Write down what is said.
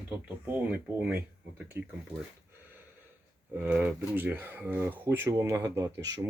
Тобто повний отакий комплект. Друзі, хочу вам нагадати, що